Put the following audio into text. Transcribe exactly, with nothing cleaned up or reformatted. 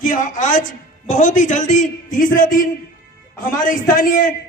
कि आज बहुत ही जल्दी तीसरे दिन हमारे स्थानीय।